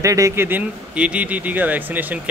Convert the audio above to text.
Saturday के दिन ETTT का वैक्सीनेशन।